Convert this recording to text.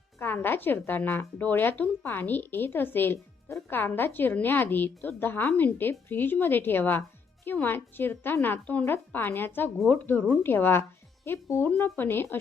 कांदा चिरताना डोळ्यातून पाणी येत असेल तर कांदा चिरण्याआधी तो 10 मिनिटे फ्रीजमध्ये ठेवा किंवा चिरताना तोंडात पाण्याचा घोट धरून ठेवा. हे पूर्णपणे.